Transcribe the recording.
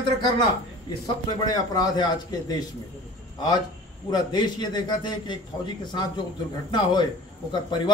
करना, ये सबसे बड़े अपराध है आज के देश में। आज पूरा देश ये देखत हे कि एक फौजी के साथ जो दुर्घटना होए, ओकर परिवार।